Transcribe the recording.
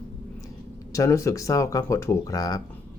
ฉันรู้สึกเศร้าครับหดหู่ครับ